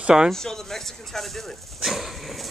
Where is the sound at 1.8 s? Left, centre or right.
Centre.